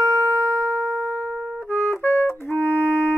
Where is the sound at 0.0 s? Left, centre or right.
Right.